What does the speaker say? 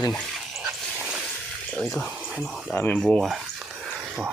Sabi ko, ano, daming bunga. Oh.